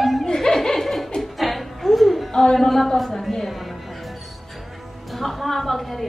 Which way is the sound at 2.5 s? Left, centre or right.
Centre.